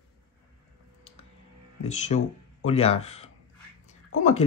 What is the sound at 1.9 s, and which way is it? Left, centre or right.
Speech, left.